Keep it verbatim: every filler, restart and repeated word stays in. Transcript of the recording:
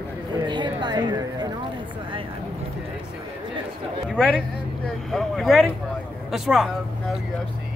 And headlight and all that. So I, I mean, You ready? You ready? Let's rock. No, no, U F C.